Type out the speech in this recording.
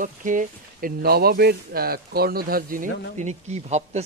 উপলক্ষে নবাবের কর্ণধার যিনি, তিনি কি ভাবতেছেন?